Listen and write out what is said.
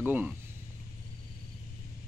Agung.